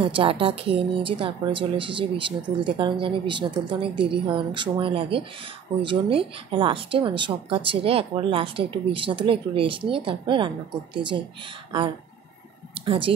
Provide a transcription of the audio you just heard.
চাটা খেয়ে নিয়েছি, তারপরে চলে এসেছি বিছনা তুলতে, কারণ জানি বিছনা তুলতে অনেক দেরি হয়, অনেক সময় লাগে। ওই জন্যেই লাস্টে মানে সব কাজ সেরে একবার লাস্টে একটু বিছনা তুলে একটু রেস্ট নিয়ে তারপরে রান্না করতে যাই। আর আজই।